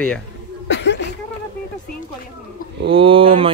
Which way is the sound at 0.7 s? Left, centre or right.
Left.